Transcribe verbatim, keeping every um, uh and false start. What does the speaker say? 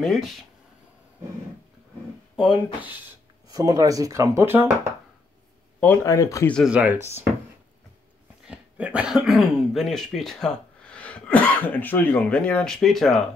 Milch und fünfunddreißig Gramm Butter und eine Prise Salz. Wenn ihr später, Entschuldigung, wenn ihr dann später